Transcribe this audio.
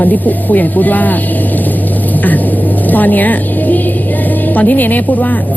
ที่ครูใหญ่พูดว่า อ่ะตอนเนี้ย ตอนที่เนเน่พูดว่า